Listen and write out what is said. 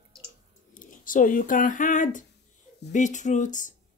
So you can add beetroot.